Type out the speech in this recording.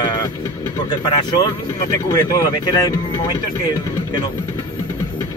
Porque el parasol no te cubre todo, a veces hay momentos que no.